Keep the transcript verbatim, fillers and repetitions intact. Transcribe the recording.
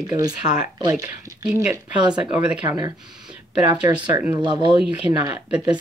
It goes hot. Like, you can get Prilosec over the counter, but after a certain level, you cannot. But this